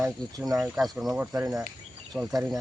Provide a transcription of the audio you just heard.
নাই, কিচ্ছু নাই, কাজকর্ম করতারি না, চলতারি না।